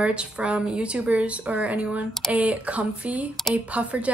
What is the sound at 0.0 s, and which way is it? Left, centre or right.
A woman's voice, right.